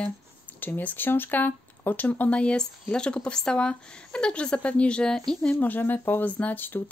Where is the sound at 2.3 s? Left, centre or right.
Left.